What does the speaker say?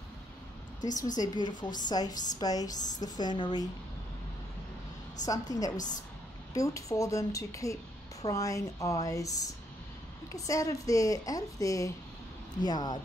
This was their beautiful safe space, the fernery. Something that was built for them to keep prying eyes, I guess, out of their yard.